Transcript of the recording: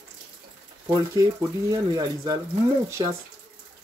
Porque podían realizar muchas.